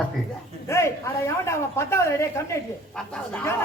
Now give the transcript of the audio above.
டேய், அட எவன்டா அவன்? 10வது டேய் கம்யூனிட்டி. 10வதா?